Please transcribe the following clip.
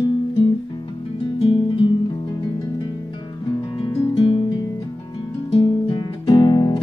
(no speech)